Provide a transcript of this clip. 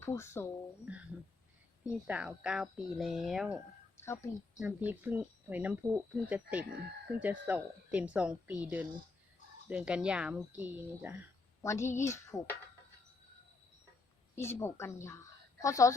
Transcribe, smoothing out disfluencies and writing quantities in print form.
ผู้สูง พี่สาว9 ปีแล้ว 9 ปี น้ำพริกเพิ่งเฮ้ยน้ำพุเพิ่งจะเต็มเพิ่งจะเต็ม2 ปีเดือนกันยาเมื่อกี้นี่จ้ะ วันที่26 26 กันยาพศ.